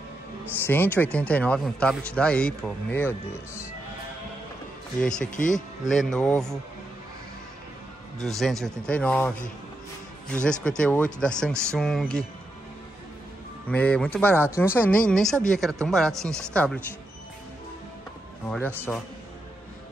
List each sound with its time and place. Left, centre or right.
0.7 s a man's voice: centre
5.3 s speech: left
5.9 s a man's voice: centre
8.2 s a man's voice: centre
13.7 s a man's voice: centre
18.5 s a man's voice: centre